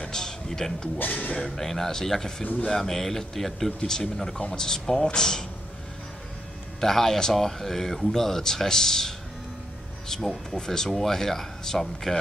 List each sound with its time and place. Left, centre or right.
0.1 s a sound: centre
0.9 s speech: left
1.4 s speech: centre
6.8 s speech: centre